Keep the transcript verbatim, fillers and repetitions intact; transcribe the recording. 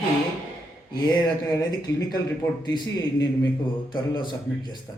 ఏ రకంగా అనేది clinical report తీసి నేను మీకు త్వరలో సబ్మిట్ చేస్తాను.